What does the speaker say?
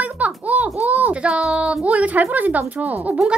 이거 봐. 오, 오, 짜잔. 오, 이거 잘 부러진다 엄청. 뭔가.